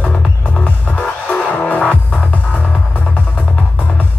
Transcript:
(no speech)